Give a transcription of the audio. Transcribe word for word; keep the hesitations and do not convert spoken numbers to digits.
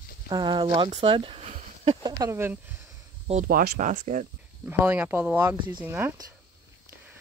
A log sled out of an old wash basket. I'm hauling up all the logs using that.